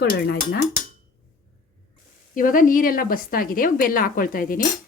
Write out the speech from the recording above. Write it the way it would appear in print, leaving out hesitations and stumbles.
ಕೊಳ್ಳೋಣ ಇದನ್ನ. ಇವಾಗ ನೀರೆಲ್ಲ ಬಸ್ತಾಗಿದೆ. ಇವಾಗ ಬೆಲ್ಲ ಹಾಕ್ಕೊಳ್ತಾ ಇದ್ದೀನಿ.